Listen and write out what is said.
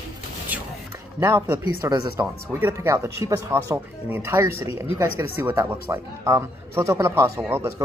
Now for the piece de resistance. We're gonna pick out the cheapest hostel in the entire city, and you guys get to see what that looks like. So let's open up Hostelworld. Let's go